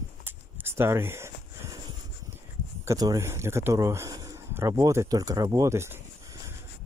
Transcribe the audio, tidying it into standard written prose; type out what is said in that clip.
Старый, для которого работать, только работать.